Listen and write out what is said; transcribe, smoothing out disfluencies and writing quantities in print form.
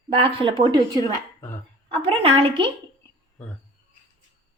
பாக்ஸில் போட்டு வச்சுருவேன். அப்புறம் நாளைக்கு.